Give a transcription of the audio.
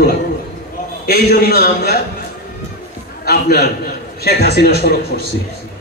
লাগবে। এই জন্য আমরা আপনার শেখ হাসিনা সড়ক করছি।